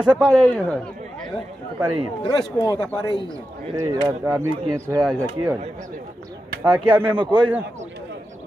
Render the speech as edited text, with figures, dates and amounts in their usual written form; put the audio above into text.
Essa pareinha, velho. Essa pareinha. 3 contas a pareinha. A R$ 1.500 aqui, olha. Aqui é a mesma coisa.